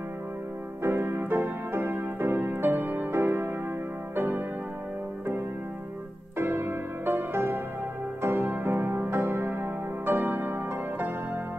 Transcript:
(no speech)